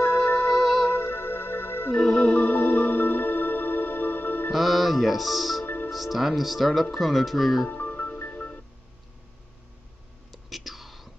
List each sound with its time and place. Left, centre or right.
0.0 s music: left
2.0 s music: centre
2.2 s music: left
4.5 s speech: centre
7.6 s music: left
10.3 s whispering: centre